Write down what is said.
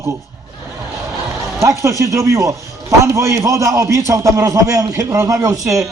Tak to się zrobiło. Pan wojewoda obiecał, tam rozmawiał z